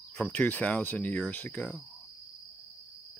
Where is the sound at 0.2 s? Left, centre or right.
Left.